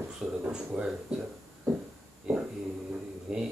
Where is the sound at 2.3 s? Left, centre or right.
Centre.